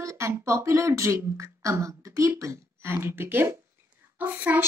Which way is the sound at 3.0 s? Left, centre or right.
Right.